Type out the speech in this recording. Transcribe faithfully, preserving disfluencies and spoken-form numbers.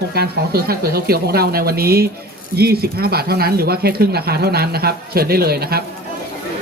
ครงการของสวนสัตว์เปิดเขาเขียวของเราในวันนี้ ยี่สิบห้า บาทเท่านั้น หรือว่าแค่ครึ่งราคาเท่านั้นนะครับ เชิญได้เลยนะครับ